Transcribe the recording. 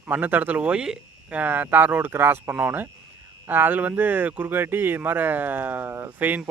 மண்ணு தடத்தில் போய் தார் ரோடு கிராஸ் பண்ணோன்னு. அதில் வந்து குறுக்காட்டி இது மாதிரி ஃபெயின்.